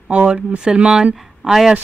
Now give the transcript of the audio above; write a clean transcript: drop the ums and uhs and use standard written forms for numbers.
और मुसलमान आया।